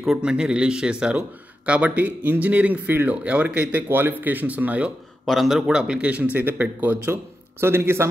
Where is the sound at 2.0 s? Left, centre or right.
Right.